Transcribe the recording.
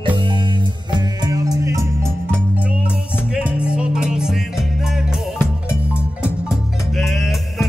Vuelve a mí, no busques otro sendero. De